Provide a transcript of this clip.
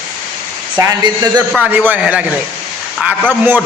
सांडीतनं जर पाणी वाहायला लागलंय आता.